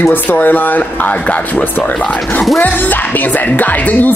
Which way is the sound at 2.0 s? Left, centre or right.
Left.